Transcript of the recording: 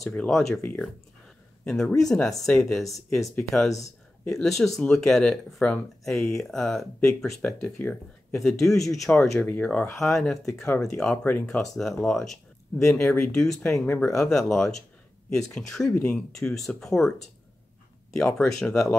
Of your lodge every year. And the reason I say this is because let's just look at it from a big perspective here. If the dues you charge every year are high enough to cover the operating cost of that lodge, then every dues paying member of that lodge is contributing to support the operation of that lodge.